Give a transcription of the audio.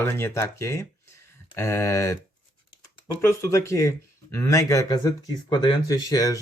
Ale nie takiej. Po prostu takiej mega gazetki składającej się.